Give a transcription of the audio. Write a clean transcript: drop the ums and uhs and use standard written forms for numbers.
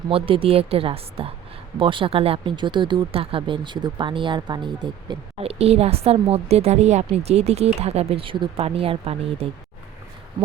মধ্যে দিয়ে একটা রাস্তা। বর্ষাকালে আপনি যত দূর তাকাবেন শুধু পানি আর পানিই দেখবেন। আর এই রাস্তার মধ্যে দাঁড়িয়ে আপনি যেদিকেই তাকাবেন শুধু পানি আর পানিই দেখবেন।